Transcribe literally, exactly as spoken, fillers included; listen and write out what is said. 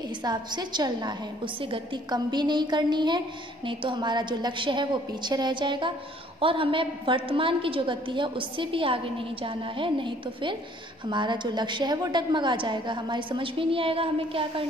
हिसाब से चलना है, उससे गति कम भी नहीं करनी है, नहीं तो हमारा जो लक्ष्य है वो पीछे रह जाएगा। और हमें वर्तमान की जो गति है उससे भी आगे नहीं जाना है, नहीं तो फिर हमारा जो लक्ष्य है वो डगमगा जाएगा, हमारी समझ भी नहीं आएगा हमें क्या करना।